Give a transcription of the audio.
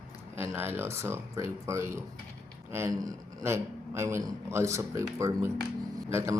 And I'll also pray for you. And, like, I mean, also pray for me. Lahat naman.